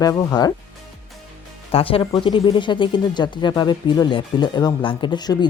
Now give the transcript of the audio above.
ব্যবহার। তাছাড়া প্রতিটি বেডের সাথে কিন্তু যাত্রীরা পাবে পিলো, ল্যাপ পিলো এবং ব্ল্যাঙ্কেটের সুবিধা।